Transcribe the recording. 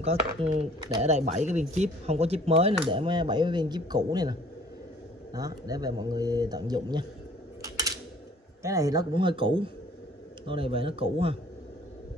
Có để đây 7 cái viên chip, không có chip mới nên để mấy 7 cái viên chip cũ này nè. Đó, để về mọi người tận dụng nha. Cái này nó cũng hơi cũ, lô này về nó cũ ha.